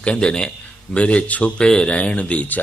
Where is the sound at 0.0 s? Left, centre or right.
Left.